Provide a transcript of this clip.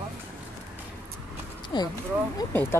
E meta.